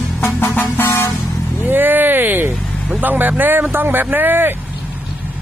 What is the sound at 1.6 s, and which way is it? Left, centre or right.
Speech, right.